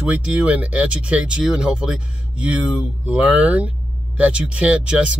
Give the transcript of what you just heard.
With you and educate you, and hopefully you learn that you can't just